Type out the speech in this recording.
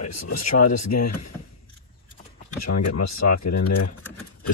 All right, so let's try this again. I'm trying to get my socket in there.